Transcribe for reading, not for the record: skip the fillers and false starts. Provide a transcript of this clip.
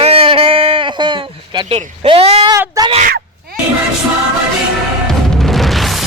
కట్టురు. ఏ.